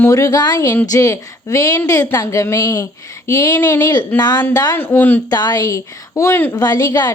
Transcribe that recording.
முருகா என்று வேண்டு தங்கமே. ஏனெனில் நான் தான் உன் தாய், உன் வழிகாட்டி.